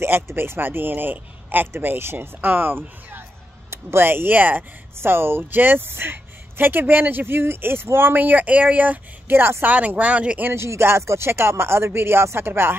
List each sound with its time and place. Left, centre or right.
0.0 s speech: right
10.5 s speech: right